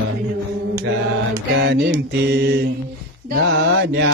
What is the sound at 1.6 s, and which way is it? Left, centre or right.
Mantra, right.